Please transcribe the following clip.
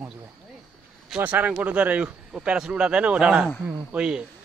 वहाँ सारंगकोट उधर है, वो पैराशूट उड़ाता है ना, वो डाला वही है।